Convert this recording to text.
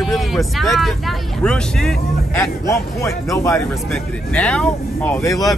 Really respect it. Real shit. At one point, nobody respected it. Now, oh, they love